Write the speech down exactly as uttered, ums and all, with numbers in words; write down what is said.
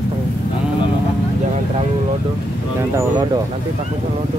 Hmm. Jangan terlalu lodo. Jangan terlalu lodo. Nanti takutnya lodo.